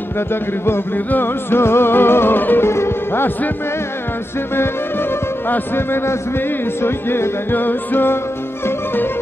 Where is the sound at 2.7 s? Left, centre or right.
Left.